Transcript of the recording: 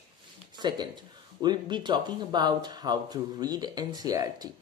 Second, we'll be talking about how to read NCERT.